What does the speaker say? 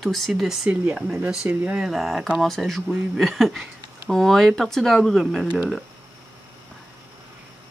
Aussi de Célia. Mais là, Célia, elle a commencé à jouer. On est partie dans la brume, elle, là.